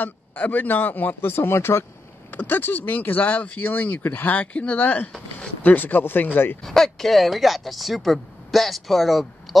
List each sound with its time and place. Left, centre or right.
0.0 s speech: left
2.3 s speech: left
4.4 s speech: left
6.6 s speech: centre